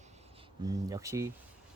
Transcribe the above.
역시.